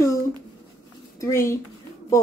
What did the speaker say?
2, 3, 4.